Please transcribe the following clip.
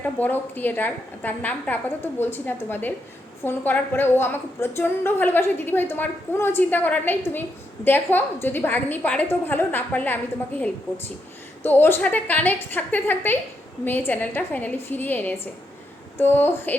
একটা বড় ক্রিয়েটার, তার নামটা আপাতত বলছি না তোমাদের। ফোন করার পরে ও আমাকে প্রচণ্ড ভালোবাসে, দিদিভাই তোমার কোনো চিন্তা করার নেই, তুমি দেখো যদি ভাগ্নি পারে তো ভালো, না পারলে আমি তোমাকে হেল্প করছি। তো ওর সাথে কানেক্ট থাকতে থাকতেই মেয়ে চ্যানেলটা ফাইনালি ফিরিয়ে এনেছে। তো।